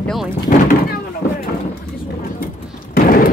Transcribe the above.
Doing?